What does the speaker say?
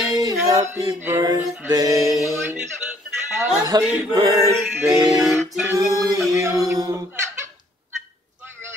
Happy birthday. Happy birthday to you.